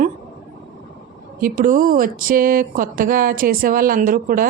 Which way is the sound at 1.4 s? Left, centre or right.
Right.